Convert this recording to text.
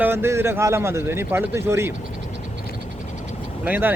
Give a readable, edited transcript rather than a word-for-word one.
வந்து இதில் காலம் வந்தது, இனி பழுத்து சொரியும். தான்.